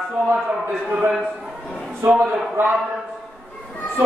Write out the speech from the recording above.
So much of disturbance, so much of problems, so